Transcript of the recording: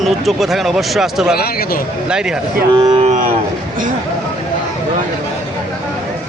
উদ্যোগ থাকেন অবশ্যই আসতে পারবেন লাহিড়ীহাট।